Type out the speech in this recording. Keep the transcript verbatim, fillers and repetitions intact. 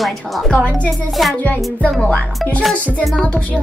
完成了。搞完这些，现在居然已经这么晚了。女生的时间呢，都是用。